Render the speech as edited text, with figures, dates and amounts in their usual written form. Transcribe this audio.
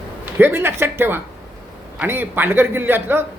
हे बी लक्षात ठेवा. आणि पालघर जिल्ह्यातलं.